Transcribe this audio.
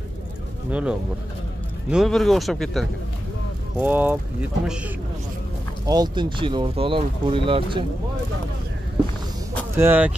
011. 01 ga o'xshab ketar ekan. Xo'p, 76-yil o'rtoqlar, ko'ringlarchi. Tak.